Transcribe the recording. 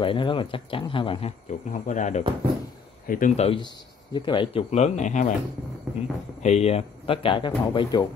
Bẫy nó rất là chắc chắn ha bạn ha, chuột nó không có ra được. Thì tương tự với cái bẫy chuột lớn này ha bạn. Thì tất cả các mẫu bẫy chuột.